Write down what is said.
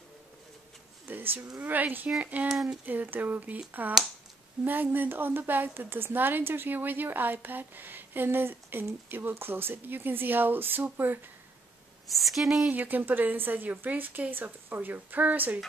This right here, and there will be a magnet on the back that does not interfere with your iPad, and it will close it. You can see how super skinny. You can put it inside your briefcase or your purse, or you